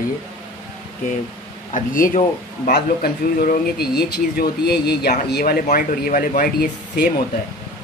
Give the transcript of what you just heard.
कि अब ये जो बाज़ लोग कंफ्यूज हो रहे होंगे कि ये चीज़ जो होती है ये यहाँ ये वाले पॉइंट और ये वाले पॉइंट ये सेम होता है।